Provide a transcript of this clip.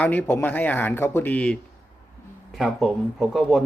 นี้ผมมาให้อาหารเขาพอดี ครับผมก็วน